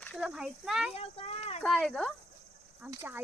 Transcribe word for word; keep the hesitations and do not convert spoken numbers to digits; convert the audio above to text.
तुला माहित नाही? काय ग? आमच्या.